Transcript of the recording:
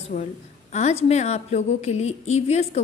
World. आज मैं आप लोगों के लिए EVS का।